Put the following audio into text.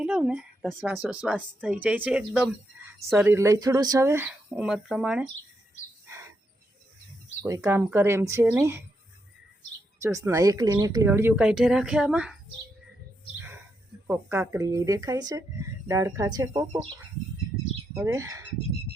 લઉં ને તો શ્વાસોશ્વાસ થઈ જાય છે એકદમ. શરીર લથડું છે હવે ઉંમર પ્રમાણે, કોઈ કામ કરે એમ છે નહીં. જોસના એકલી ને એકલી અળિયું કાઢે રાખે. આમાં કોક કાકરી એ દેખાય છે, ડાળખા છે કોક કોક. હવે.